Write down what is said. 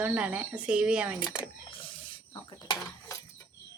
അതുകൊണ്ടാണ് സേവ് ചെയ്യാൻ വേണ്ടിയിട്ട്. നോക്കട്ടെ കേട്ടോ.